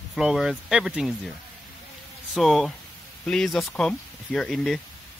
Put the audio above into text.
Flowers, everything is there. So please just come if you're in the